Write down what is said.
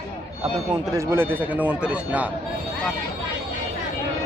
আপনাকে 29 বলে দিয়েছে, কিন্তু 29 না।